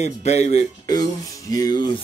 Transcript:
Baby, oops, you.